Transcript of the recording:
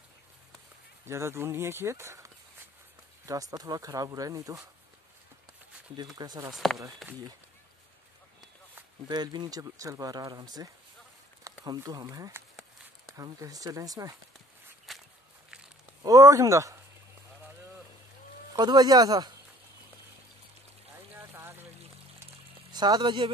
ज़्यादा दूर नहीं है खेत, रास्ता थोड़ा ख़राब हो रहा है, नहीं तो देखो कैसा रास्ता हो रहा है। ये बैल भी नहीं चल पा रहा आराम से। हम तो हम हैं, हम कैसे चलें इसमें। ओ खिमदा कद बजे आसा? 7 बजे।